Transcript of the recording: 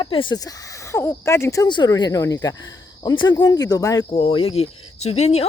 앞에서 저까지 청소를 해 놓으니까 엄청 공기도 맑고 여기 주변이.